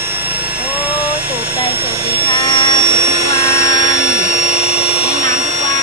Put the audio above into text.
โอ้ยสูบได้สูบดีค่ะสูบทุกวัน เล่นน้ำทุกวัน